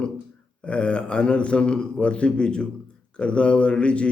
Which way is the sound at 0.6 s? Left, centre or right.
Left.